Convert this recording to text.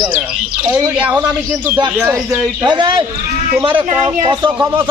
এই এখন আমি কিন্তু দেখবো। এই যে, তোমারে কত ক্ষমতা।